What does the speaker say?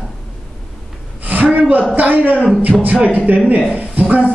하늘과 땅이라는 격차가 있기 때문에 북한.